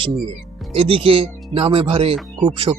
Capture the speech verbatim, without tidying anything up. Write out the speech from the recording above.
নিয়ে। এদিকে নামে ভারে খুব।